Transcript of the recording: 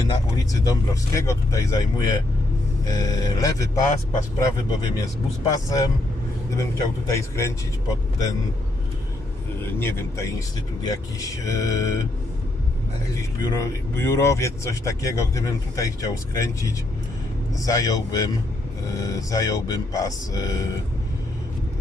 Na ulicy Dąbrowskiego. Tutaj zajmuję lewy pas, pas prawy bowiem jest buspasem. Gdybym chciał tutaj skręcić pod ten, nie wiem, tutaj instytut jakiś biurowiec, coś takiego, gdybym tutaj chciał skręcić, zająłbym pas.